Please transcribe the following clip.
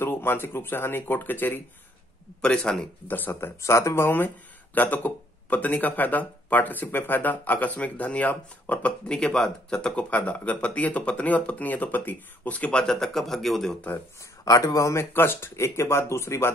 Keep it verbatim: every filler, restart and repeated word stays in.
मानसिक रूप से हानि, कोर्ट कचहरी, परेशानी दर्शाता है। सातवें भाव में जातक को पत्नी का फायदा, पार्टनरशिप में फायदा, आकस्मिक धन लाभ और पत्नी के बाद जातक को फायदा। अगर पति है तो पत्नी और पत्नी है तो पति, उसके बाद जातक का भाग्योदय होता है। आठवें भाव में कष्ट, एक के बाद दूसरी बात।